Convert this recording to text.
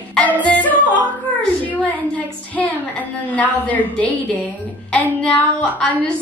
And then so awkward. She went and texted him, and then now they're dating. And now I'm just